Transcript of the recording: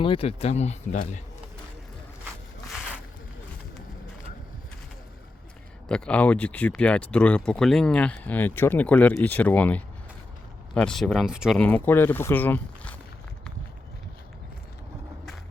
Пропонуйте тему далі. Так, Audi Q5 друге покоління, чорний колір і червоний. Перший варіант в чорному кольорі покажу.